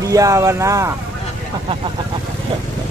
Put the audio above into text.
Dia bana.